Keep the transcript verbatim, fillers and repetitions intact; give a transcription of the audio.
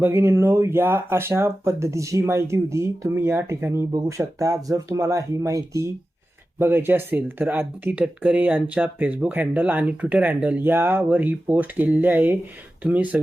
भगिनींनो, या अशा पद्धतीची माहिती होती, तुम्ही या ठिकाणी बघू शकता. जर तुम्हाला ही माहिती बघायची असेल तर आदिती तटकरे यांच्या फेसबुक हँडल आणि ट्विटर हँडल यावर ही पोस्ट केलेली आहे. तुम्ही.